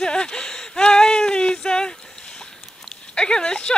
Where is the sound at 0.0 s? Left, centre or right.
Left.